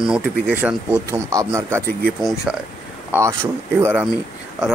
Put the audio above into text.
Notification প্রথম আপনার কাছে গিয়ে পৌঁছায়। আসুন এবার আমি।